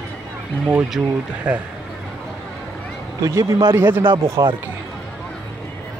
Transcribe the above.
मौजूद है। तो ये बीमारी है जनाब बुखार की।